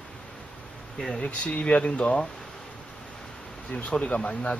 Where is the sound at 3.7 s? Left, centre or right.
Left.